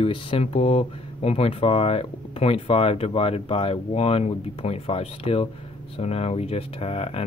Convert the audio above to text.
Is simple. 1.5, 0.5 divided by 1 would be 0.5 still. So now we just have, and